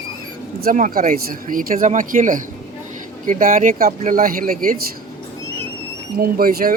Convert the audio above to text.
जमा करायचं. इथे जमा केलं की डायरेक्ट आपल्याला हे लगेच मुंबईच्या.